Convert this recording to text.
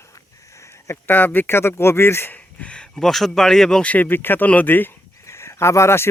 একটা বিখ্যাত কবির বসত বাড়ি এবং সেই বিখ্যাত নদী। আবার আসি।